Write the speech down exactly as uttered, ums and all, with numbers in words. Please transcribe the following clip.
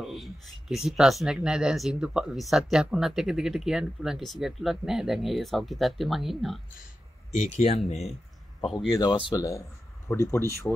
කිසි ප්‍රශ්නයක් නෑ. දැන් සින්දු විස්සක් තිහක් වුණත් එක දිගට කියන්න පුළුවන්, කිසි ගැටලුවක් නෑ. දැන් ඒ සෞඛ්‍ය තත්ත්වෙ මං ඉන්නවා. ඒ කියන්නේ පහුගිය දවස්වල පොඩි පොඩි ෂෝ.